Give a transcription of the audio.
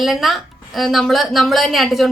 എണ്ണ നമ്മൾ തന്നെ ആട്ടിച്ചുകൊണ്ട്.